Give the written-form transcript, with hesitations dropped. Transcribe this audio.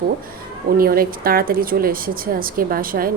উনি অনেক তাড়াতাড়ি চলে এসেছে আজকে বাসায়।